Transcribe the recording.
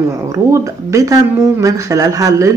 وعروض بتنمو من خلالها.